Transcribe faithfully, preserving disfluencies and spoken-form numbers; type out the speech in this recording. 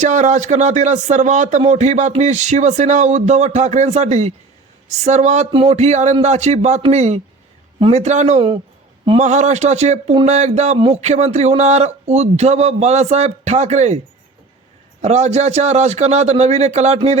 च्या राजकारणातील सर्वात मोठी बातमी, शिवसेना उद्धव ठाकरेंसाठी सर्वात मोठी आनंदाची बातमी. मित्रांनो, महाराष्ट्राचे पुन्हा एकदा मुख्यमंत्री होणार उद्धव बाळासाहेब ठाकरे. राज्याच्या राजकारणात नवीन कलाटणी.